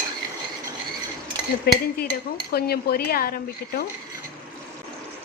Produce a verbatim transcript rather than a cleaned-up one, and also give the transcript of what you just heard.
இந்த பெருஞ்சீரகம் கொஞ்சம் பொரிய ஆரம்பிக்கட்டும்.